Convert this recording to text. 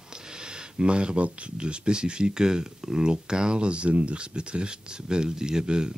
Maar wat de specifieke lokale zenders betreft, wel, die hebben